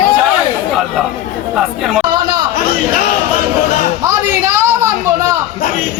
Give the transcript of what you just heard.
আল্লাহ আজকের না, মানি না, মানবো না।